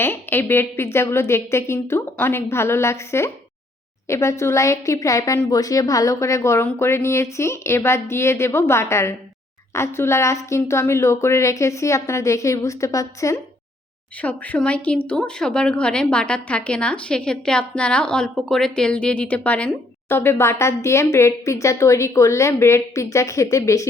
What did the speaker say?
এই ব্রেড পিৎজাগুলো দেখতে কিন্তু অনেক ভালো লাগছে। এবার চুলায় একটি ফ্রাই প্যান বসিয়ে ভালো করে গরম করে নিয়েছি। এবার দিয়ে দেব বাটার। আর চুলার আঁচ কিন্তু আমি লো করে রেখেছি, আপনারা দেখেই বুঝতে পারছেন। সব সময় কিন্তু সবার ঘরে বাটার থাকে না, সেক্ষেত্রে আপনারা অল্প করে তেল দিয়ে দিতে পারেন। তবে বাটার দিয়ে ব্রেড পিৎজা তৈরি করলে ব্রেড পিৎজা খেতে বেশি